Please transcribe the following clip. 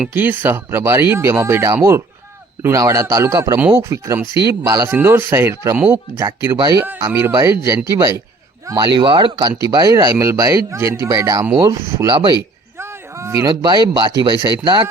સહપ્રભારી ભેમાભાઈ ડામોર, લુણાવાડા તાલુકા પ્રમુખ વિક્રમસિંહ, બાલાસિનોર શહેર પ્રમુખ ઝાકીરભાઈ, આમિરભાઈ, જયંતિભાઈ માલીવાડ, કાંતિભાઈ, રાયમલભાઈ, જયંતિભાઈ ડામોર, ફુલાભાઈ, વિનોદભાઈ, બાતીભાઈ સહિતના.